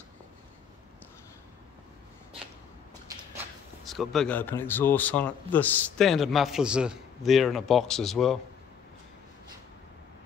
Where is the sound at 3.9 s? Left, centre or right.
Centre.